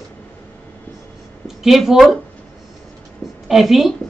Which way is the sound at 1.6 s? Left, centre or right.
Centre.